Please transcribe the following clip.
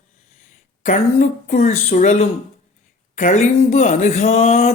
கண்ணுக்குள் சுழலும் களிம்பு அணுகாத.